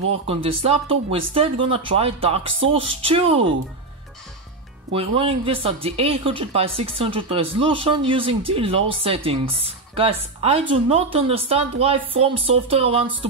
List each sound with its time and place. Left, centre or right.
0.3 s speech: centre
4.9 s speech: centre